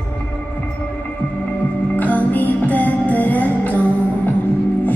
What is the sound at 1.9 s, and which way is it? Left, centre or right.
Music, left.